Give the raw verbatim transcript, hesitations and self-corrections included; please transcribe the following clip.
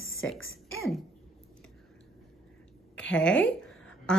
Six in. Okay.